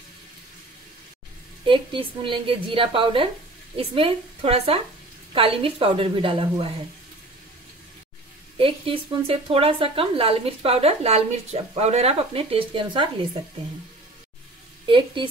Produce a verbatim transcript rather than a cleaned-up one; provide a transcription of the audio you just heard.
एक टीस्पून लेंगे जीरा पाउडर, इसमें थोड़ा सा काली मिर्च पाउडर भी डाला हुआ है। एक टीस्पून से थोड़ा सा कम लाल मिर्च पाउडर, लाल मिर्च पाउडर आप अपने टेस्ट के अनुसार ले सकते हैं। एक टी।